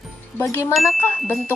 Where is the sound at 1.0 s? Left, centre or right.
Left.